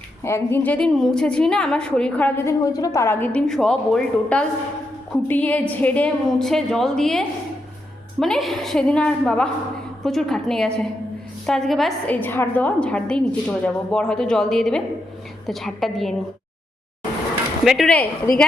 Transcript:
একদিন যেদিন মুছেছি না, আমার শরীর খারাপ যেদিন হয়েছিল তার আগের দিন সব ওল টোটাল খুঁটিয়ে ঝেড়ে মুছে জল দিয়ে, মানে সেদিন আর বাবা প্রচুর খাটনি গেছে। তো আজকে ব্যাস এই ঝাড় দেওয়া, ঝাড় দিয়েই নিচে চলে যাবো। বর হয়তো জল দিয়ে দেবে, তো ঝাড়টা দিয়ে নিই। বেটুরে এদিকে।